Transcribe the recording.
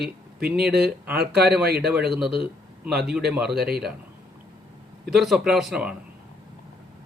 പിന്നീട് ആൾക്കാരുമായി ഇടപഴകുന്നത് നദിയുടെ മറുകരയിലാണ്. ഇതൊരു സ്വപ്നദർശനമാണ്.